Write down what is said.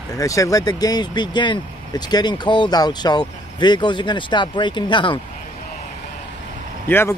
I said, let the games begin. It's getting cold out, so vehicles are going to start breaking down. You have a